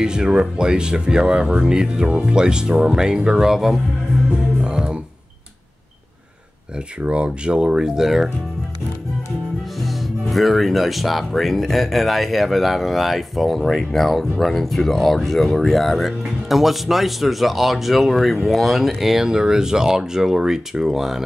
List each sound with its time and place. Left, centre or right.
0.0 s speech: centre
4.6 s music: centre
7.0 s speech: right; by 8.3 s centre
9.8 s speech: centre